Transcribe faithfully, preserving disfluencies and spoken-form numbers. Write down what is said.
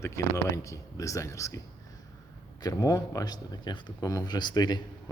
Такий новенький дизайнерський кермо, бачите, таке в такому вже стилі.